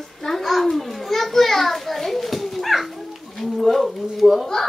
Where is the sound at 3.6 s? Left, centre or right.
Centre.